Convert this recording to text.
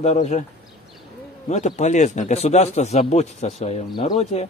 Дороже. Но это полезно. Государство заботится о своем народе.